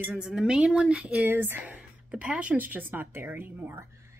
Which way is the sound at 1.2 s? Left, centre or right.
Right.